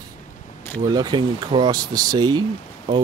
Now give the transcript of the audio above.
We're looking across the sea.